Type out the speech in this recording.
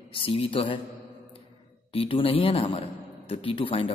CV तो है, T2 नहीं है ना हमारा, तो T2 find.